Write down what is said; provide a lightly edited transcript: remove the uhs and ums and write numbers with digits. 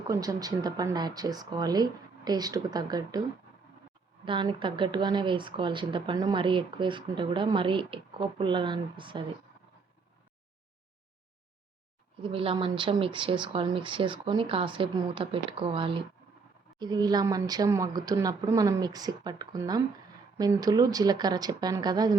కొంచెం చింతపండు యాడ్ చేసుకోవాలి టేస్ట్కు తగ్గట్టు. దానికి తగ్గట్టుగానే వేసుకోవాలి చింతపండు. మరీ ఎక్కువ వేసుకుంటే కూడా మరీ ఎక్కువ పుల్లగా అనిపిస్తుంది. ఇది ఇలా మంచిగా మిక్స్ చేసుకోవాలి. మిక్స్ చేసుకొని కాసేపు మూత పెట్టుకోవాలి. ఇది ఇలా మంచిగా మగ్గుతున్నప్పుడు మనం మిక్సీకి పట్టుకుందాం. మెంతులు, జీలకర్ర చెప్పాను కదా, అది.